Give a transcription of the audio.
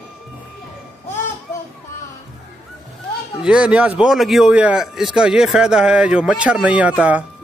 ये न्याज बहुत लगी हुई है, इसका ये फ़ायदा है जो मच्छर नहीं आता।